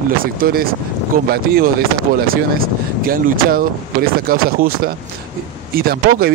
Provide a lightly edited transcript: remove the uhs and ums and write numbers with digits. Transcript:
Los sectores combativos de estas poblaciones que han luchado por esta causa justa, y tampoco he